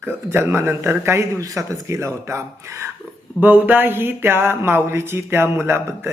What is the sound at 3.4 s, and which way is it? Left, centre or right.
Speech, right.